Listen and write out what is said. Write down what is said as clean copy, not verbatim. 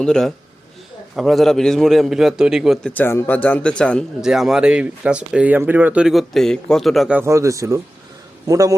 বন্ধুরা, আপনারা যারা ব্রিজ মোডে অ্যাম্পলিফায়ার তৈরি করতে চান বা জানতে চান যে আমার এই অ্যাম্পলিফায়ার তৈরি করতে কত টাকা খরচ হয়েছিল, মোটামুটি।